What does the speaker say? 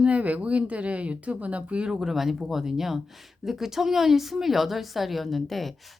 외국인들의 유튜브나 브이로그를 많이 보거든요. 근데 그 청년이 28살이었는데